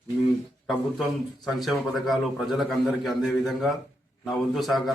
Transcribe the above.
ప్రభుత్వం సంక్షేమ పథకాలు ప్రజలకు అందరికీ అందే విధంగా నా వంతు సహకారం.